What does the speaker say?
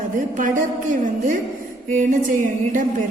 படர்க்கை வந்து என்ன செய்யும்? இடம்பெறும்.